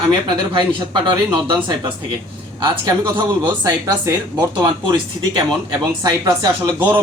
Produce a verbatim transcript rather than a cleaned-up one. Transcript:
আমি আপনাদের ভাই নিশাত পাটোয়ারি, নর্দার্ন সাইপ্রাস থেকে। আজকে আমি কথা বলবো সাইপ্রাসের বর্তমান পরিস্থিতি কেমন এবং সাইপ্রাসে আসলে গরম।